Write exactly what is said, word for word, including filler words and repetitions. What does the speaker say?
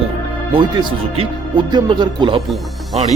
Mohite Suzuki, Udyamnagar, Kolhapur आणि.